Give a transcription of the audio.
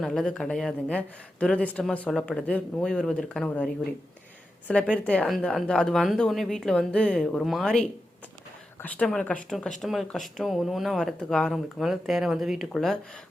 நல்லது கிடையாதுங்க. துரதிர்ஷ்டமாக சொல்லப்படுது. நோய் வருவதற்கான ஒரு அறிகுறி. சில பேர் அந்த அந்த அது வந்த உடனே வீட்டில் வந்து ஒரு மாதிரி கஷ்டமான கஷ்டம் கஷ்டமான கஷ்டம் ஒன்று ஒன்றா வரத்துக்கு ஆரம்பிக்கும். அதனால தேரை வந்து வீட்டுக்குள்ளே.